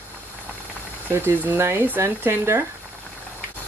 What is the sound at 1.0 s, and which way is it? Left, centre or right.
Speech, right.